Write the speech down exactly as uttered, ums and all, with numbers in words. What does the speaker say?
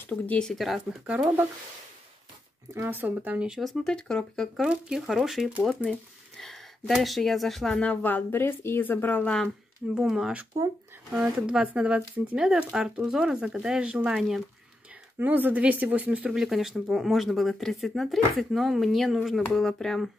Штук десять разных коробок. Особо там нечего смотреть. Коробки как коробки, хорошие, плотные. Дальше я зашла на Wildberries и забрала бумажку. Это двадцать на двадцать сантиметров, арт-узор, загадай желание. Ну, за двести восемьдесят рублей, конечно, можно было тридцать на тридцать, но мне нужно было прям